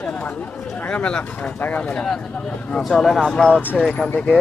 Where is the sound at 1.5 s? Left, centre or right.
Left.